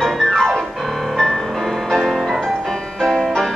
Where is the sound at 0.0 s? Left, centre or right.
Centre.